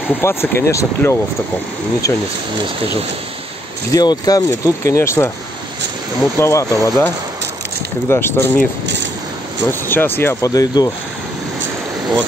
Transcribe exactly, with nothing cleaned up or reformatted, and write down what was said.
Купаться, конечно, клево в таком, ничего не, не скажу. Где вот камни, тут, конечно, мутновата вода, когда штормит. Но сейчас я подойду вот.